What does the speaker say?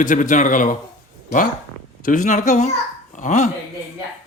പിച്ച പിച്ച നടക്കാലോ. വാ വാ, ചോദിച്ചു നടക്കാം, വാ. ആ. ഇല്ല ഇല്ല.